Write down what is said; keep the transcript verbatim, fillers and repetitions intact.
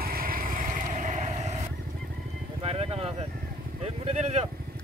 বাইরে একটা মাছ আছে, এই মুঠে দিয়ে।